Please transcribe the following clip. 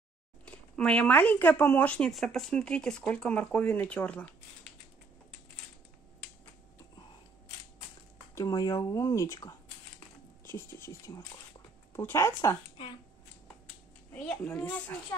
Моя маленькая помощница, посмотрите, сколько моркови натерла. Ты моя умничка. Чисти, чисти морковку. Получается? Да.